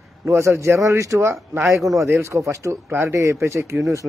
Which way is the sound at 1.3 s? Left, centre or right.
Right.